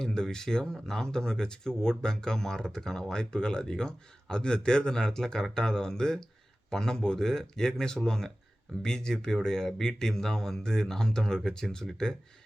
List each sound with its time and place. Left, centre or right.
0.0 s speech: centre